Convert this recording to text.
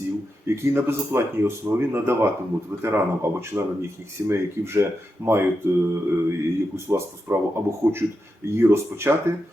Які на безоплатній основі надаватимуть ветеранам або членам їхніх сімей, які вже мають якусь власну справу або хочуть її розпочати.